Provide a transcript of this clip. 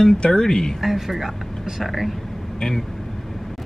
10:30. I forgot. Sorry. And.